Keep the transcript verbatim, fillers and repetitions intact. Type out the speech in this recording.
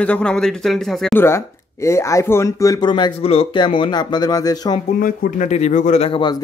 যখন আমাদের ইউটিউব চ্যানেলটি সাবস্ক্রাইব। বন্ধুরা, এই iPhone twelve pro ম্যাক্সগুলো কেমন আপনাদের মাঝে সম্পূর্ণই খুঁটিনাটি রিভিউ করে দেখাবো আজকে।